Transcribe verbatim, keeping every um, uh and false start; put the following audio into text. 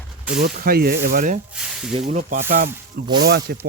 রোদ খাইয়ে এবারে যেগুলো পাতা বড় আছে।